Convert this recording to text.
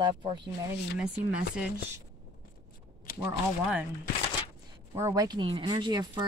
Love for humanity. Missing message. We're all one. We're awakening. Energy of